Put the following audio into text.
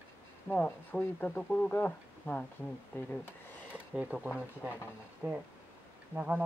まあ、そういったところが、まあ、気に入っている、ところの一台でありまして、なかな